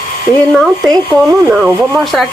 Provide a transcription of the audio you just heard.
E não tem como não. Vou mostrar.